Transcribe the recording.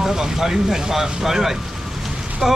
头头啉带带入来。